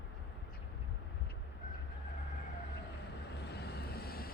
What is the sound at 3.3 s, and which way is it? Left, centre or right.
Vehicle, left.